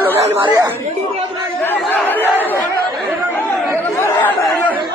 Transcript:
मारिए।